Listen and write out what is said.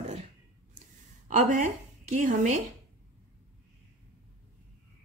अब है कि हमें।